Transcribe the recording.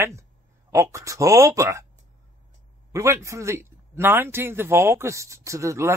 October. We went from the 19th of August to the